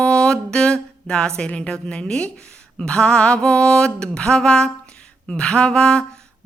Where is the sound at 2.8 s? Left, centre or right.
Centre.